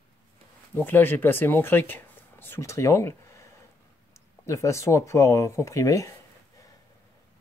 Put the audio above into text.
Donc là, j'ai placé mon cric sous le triangle de façon à pouvoir comprimer.